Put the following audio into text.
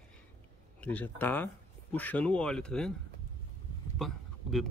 Ele já tá puxando o óleo, tá vendo? Opa, o dedo.